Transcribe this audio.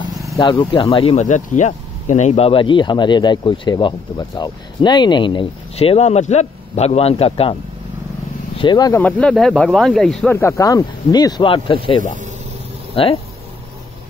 क्या रुक के हमारी मदद किया कि नहीं बाबा जी हमारे लायक कोई सेवा हो तो बताओ। नहीं नहीं नहीं, सेवा मतलब भगवान का काम। सेवा का मतलब है भगवान का, ईश्वर का काम, निस्वार्थ सेवा है।